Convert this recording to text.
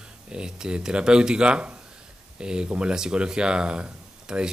Terapéutica, como la psicología tradicional.